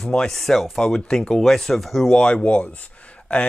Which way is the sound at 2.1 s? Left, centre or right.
Centre.